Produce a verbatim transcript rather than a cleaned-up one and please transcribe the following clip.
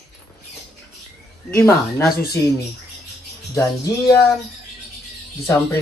Gimana Susi ini? Janjian, disamperin.